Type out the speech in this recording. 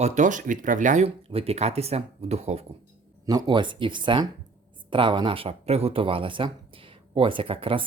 Отож, відправляю випікатися в духовку. Ну ось і все. Страва наша приготувалася. Ось яка краса.